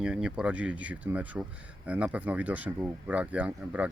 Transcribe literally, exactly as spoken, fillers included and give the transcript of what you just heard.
Nie, nie poradzili dzisiaj w tym meczu. Na pewno widoczny był brak, brak.